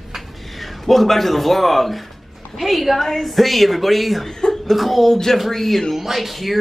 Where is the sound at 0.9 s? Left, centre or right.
Centre.